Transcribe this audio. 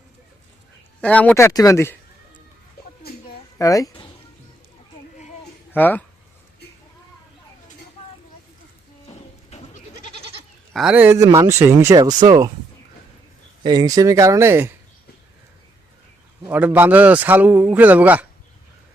এ আমোটা আটটি বান্ধি আরে হ্যাঁ। আরে এই যে মানুষের হিংসে, বুঝছো, এই হিংসেমির কারণে ওটা বান্ধ শাল উঠে যাবো গা।